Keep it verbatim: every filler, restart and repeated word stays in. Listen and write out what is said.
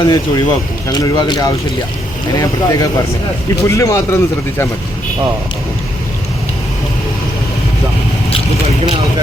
വെച്ച് ഒഴിവാക്കും. പക്ഷെ അങ്ങനെ ഒഴിവാക്കേണ്ട ആവശ്യമില്ല. അതിനെ ഞാൻ പ്രത്യേകം പറഞ്ഞു. ഈ പുല്ല് മാത്രം ഒന്ന് ശ്രദ്ധിച്ചാൽ മതി. ആ. ഇതാ, ഇത് പറിക്കുന്ന ആൾക്കാർ.